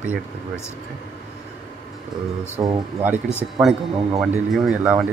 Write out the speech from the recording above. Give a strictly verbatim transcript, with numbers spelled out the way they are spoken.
எடுத்து வச்சுருக்கு. ஸோ அடிக்கடி செக் பண்ணிக்கோங்க உங்கள் வண்டியிலையும் எல்லா வண்டியிலையும்.